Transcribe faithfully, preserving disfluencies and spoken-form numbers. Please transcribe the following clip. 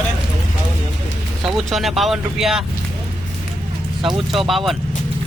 ચૌદસો ને બાવન રૂપિયા, ચૌદસો બાવન.